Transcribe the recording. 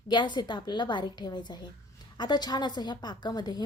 Gas इथं आपल्याला बारीक ठेवायचा आहे. आता छान असं ह्या पाकामध्ये हे